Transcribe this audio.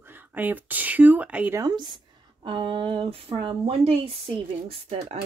I have two items from One Day Savings that I